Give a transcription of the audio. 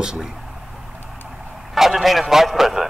Argentina's vice president.